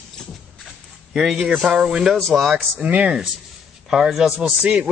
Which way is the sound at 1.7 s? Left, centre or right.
Centre.